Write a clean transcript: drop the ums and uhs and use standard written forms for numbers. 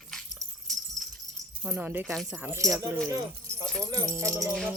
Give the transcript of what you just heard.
มานอนด้วยกันสามเชือกเลย นี่